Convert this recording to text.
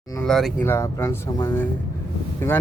நல்லா இருக்கீங்களா ஃப்ரெண்ட்ஸ்? நம்ம.